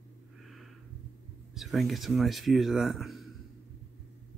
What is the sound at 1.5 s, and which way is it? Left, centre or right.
Speech, centre.